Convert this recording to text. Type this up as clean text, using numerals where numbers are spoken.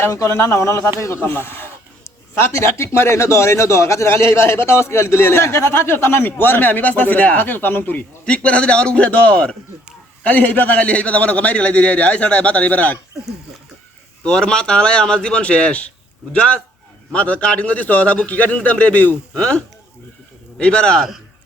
আমি কলে না না ওনার সাথে করতাম না। সাথীরা ঠিক মারে এনে ধর, এনে ধর, কাছে খালি হেবা হেবা তাওয়াজ খালি তুলি এলে। সাথে করতাম না আমি। গরমে আমি বাঁচতাছি না। সাথে করতাম না তুই। ঠিক করে সাথী আমার উপরে ধর, খালি হেবা খালি হেবা আমার মাইরে লাই দিরে রে। আই সাড়া বাতা এবার রাখ। তোর মাথা হালাই আমার জীবন শেষ, বুঝাস? মাথা কাটিং দি সহ থাকবো, কি কাটিং দিতাম রে বিউ? হ্যাঁ, এইবার আর।